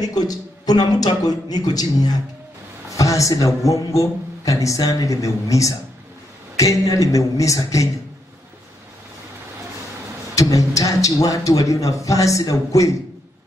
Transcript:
Kuna mtu ako niko chini yake. Vazi la uongo kanisani limeumiza Kenya, limeumiza Kenya. Tunahitaji watu walio na vazi la ukweli.